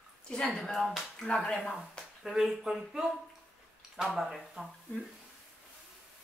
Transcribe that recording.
Si sente però la crema. Preferisco di più la barretta.